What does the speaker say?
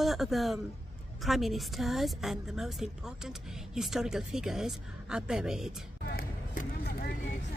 The prime ministers and the most important historical figures are buried.